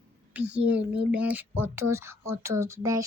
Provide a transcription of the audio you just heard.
25, 30, 35.